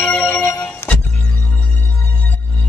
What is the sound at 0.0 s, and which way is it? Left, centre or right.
Telephone bell ringing, left.